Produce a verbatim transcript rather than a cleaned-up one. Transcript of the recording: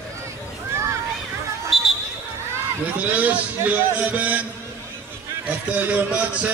Referees, your eleven. After your match.